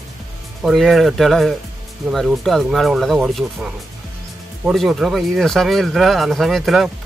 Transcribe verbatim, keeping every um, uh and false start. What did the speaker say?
ஒரு ஏழு எட்டு இலை இந்த மாதிரி விட்டு அதுக்கு மேலே உள்ளதை ஒடிச்சு விட்ருவாங்க. ஒடிச்சு விட்றப்ப இது சமயத்தில் அந்த சமயத்தில்.